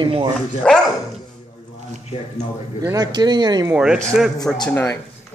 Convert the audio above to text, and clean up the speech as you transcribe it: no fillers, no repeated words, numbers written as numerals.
More. You're not getting any more. That's it for tonight.